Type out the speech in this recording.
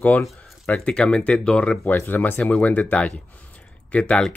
Con prácticamente dos repuestos. Además, hace muy buen detalle. ¿Qué tal?